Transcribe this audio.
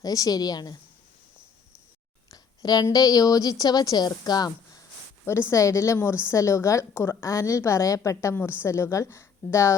അത് ശരിയാണ്. 2 യോജിച്ചവ ചേർക്കാം. ഒരു സൈഡിൽ മുർസലുകൾ, ഖുർആനിൽ പറയപ്പെട്ട മുർസലുകൾ.